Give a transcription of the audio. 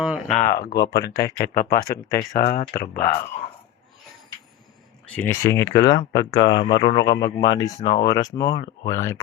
Nakakagawa pa rin tayo kahit papasok na tayo sa trabaho. Sinisingit ko lang pagka marunong ka mag-manage ng oras mo, wala.